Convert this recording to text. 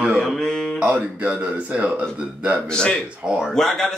You know what I mean? I don't even got nothing to say other than that, man. That shit's hard. What I gotta